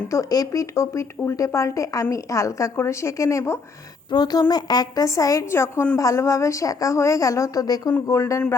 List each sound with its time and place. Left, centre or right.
0.1 s a woman's voice: left
4.1 s a woman's voice: left
5.5 s a woman's voice: left
8.0 s a woman's voice: left